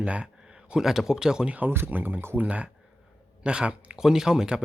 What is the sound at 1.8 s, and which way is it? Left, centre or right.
Speech, right.